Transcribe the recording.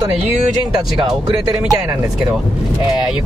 とね、友人たちが遅れてるみたいなんですけど、ゆっ